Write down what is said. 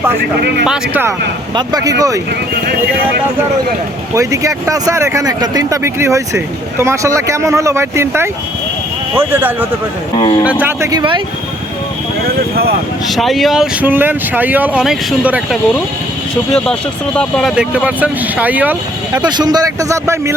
পাঁচটা। বাদ বাকি কই? ওইদিকে একটা আছে আর এখানে একটা, তিনটা বিক্রি হয়েছে। তো মাশাল্লাহ কেমন হলো ভাই তিনটাই? এটা যাতে কি ভাই? সাইয়াল। শুনলেন, সাইয়াল অনেক সুন্দর একটা গরু। সুপ্রিয় দর্শক শ্রোতা, আপনারা দেখতে পাচ্ছেন সাইয়াল এত সুন্দর একটা জাত ভাই।